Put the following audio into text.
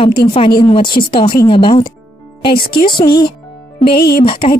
Something funny in what she's talking about. Excuse me, babe, kahit